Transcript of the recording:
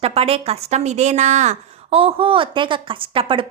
కష్టపడే కష్టం ఇదేనా? ఓహో, తెగ కష్టపడి.